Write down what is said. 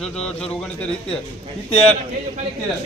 68, 68, 69, 70, 70, 70.